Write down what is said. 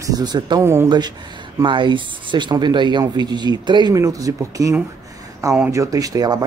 Precisam ser tão longas, mas vocês estão vendo aí, é um vídeo de 3 minutos e pouquinho, aonde eu testei ela.